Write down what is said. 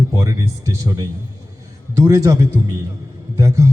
পরের স্টেশনে। দূরে যাবে তুমি, দেখা।